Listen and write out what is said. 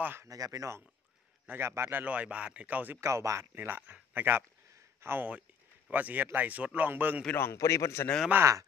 นะครับพี่น้อง นะครับ บัตรละ 100 บาท 99 บาทนี่ล่ะนะครับ เฮาว่าสิเฮ็ดไลฟ์สดลองเบิ่งพี่น้อง พอดีเพิ่นเสนอมา